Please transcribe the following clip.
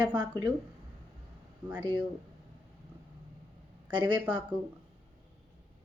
కరివేపాకులు మరియు కరివేపాకు.